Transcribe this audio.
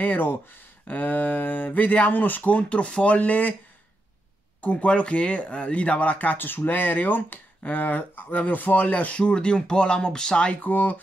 Nero. Vediamo uno scontro folle con quello che gli dava la caccia sull'aereo. Davvero folle, assurdi, un po' la Mob Psycho.